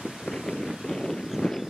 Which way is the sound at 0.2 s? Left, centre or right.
Centre.